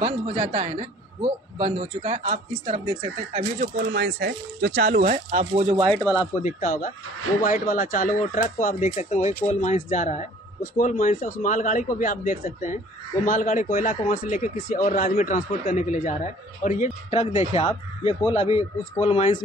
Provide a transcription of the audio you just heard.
बंद हो जाता है ना, वो बंद हो चुका है। आप इस तरफ देख सकते हैं अभी जो कोल माइंस है जो चालू है, आप वो जो वाइट वाला आपको दिखता होगा वो वाइट वाला चालू, वो ट्रक को आप देख सकते हैं, वही कोल माइंस जा रहा है। उस कोल माइंस से उस मालगाड़ी को भी आप देख सकते हैं, वो मालगाड़ी कोयला को वहाँ से लेकर किसी और राज्य में ट्रांसपोर्ट करने के लिए जा रहा है। और ये ट्रक देखें आप, ये कोल अभी उस कोल माइंस।